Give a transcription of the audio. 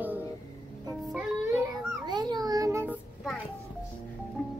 Let's put a little on a sponge.